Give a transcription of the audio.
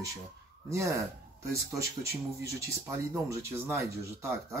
się. Nie, to jest ktoś, kto ci mówi, że ci spali dom, że cię znajdzie, że tak, tak?